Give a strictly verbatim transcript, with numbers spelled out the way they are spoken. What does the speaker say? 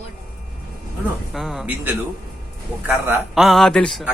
అవును. ఆ. బిందెలు, ఒక కర్ర. ఆ, ఆ, తెలుసు.